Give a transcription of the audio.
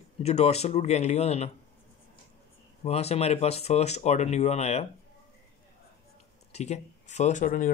जो dorsal root ganglion है ना, वहाँ से हमारे पास first order neuron आया, ठीक है। First order neuron.